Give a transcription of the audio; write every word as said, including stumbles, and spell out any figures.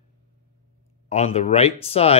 On the right side.